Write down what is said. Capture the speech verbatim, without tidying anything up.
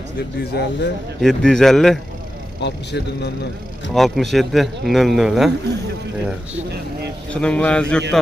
Yetti yuz ellik. Yetti yuz ellik. Oltmish yetti nol nol. Oltmish yetti nol nol, ha? Yaxshi. Shuning bilan aziz yurtdoshlar.